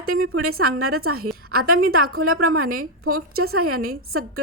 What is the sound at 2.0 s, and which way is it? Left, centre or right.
Speech, right.